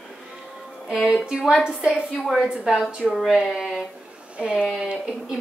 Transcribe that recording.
Do you want to say a few words about your